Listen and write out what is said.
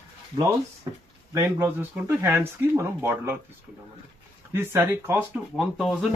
Blouse plain blouse తీసుకుంటూ hands కి మనం బార్డర్ లాగా తీసుకుంటామండి. ఈ శారీ కాస్ట్ 1000.